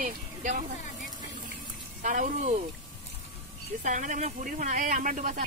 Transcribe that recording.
Tara uru. Sarana de mane puri hona, ei amra duba.